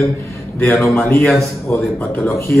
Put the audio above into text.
De anomalías o de patologías.